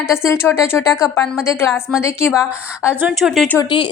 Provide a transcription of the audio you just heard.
असतील छोट्या छोट्या कपांमध्ये, ग्लासमध्ये किंवा अजून छोटी छोटी.